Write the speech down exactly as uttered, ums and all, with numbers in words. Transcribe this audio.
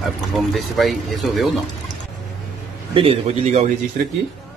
Aí vamos ver se vai resolver ou não. Beleza, eu vou desligar o registro aqui.